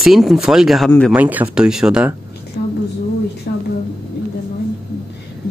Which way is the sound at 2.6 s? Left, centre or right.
Left.